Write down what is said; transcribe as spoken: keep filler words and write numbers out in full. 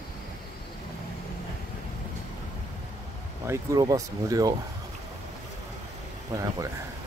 マイクロバス無料。これ何これ。